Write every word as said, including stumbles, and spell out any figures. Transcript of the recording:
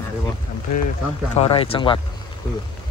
อำเภอทอไร่จังหวัด